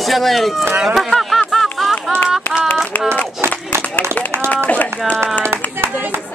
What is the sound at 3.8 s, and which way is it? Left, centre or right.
Run, left.